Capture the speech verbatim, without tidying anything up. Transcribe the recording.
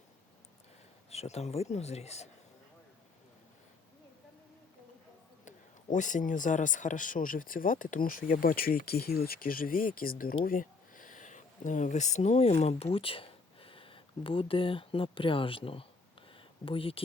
Що там видно зріз? Осінню зараз хорошо живцювати, тому що я бачу, які гілочки живі, які здорові. Весною, мабуть, буде напряжно, бо які